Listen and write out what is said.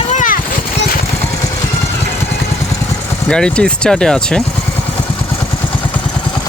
গাড়িটি স্টার্টে আছে।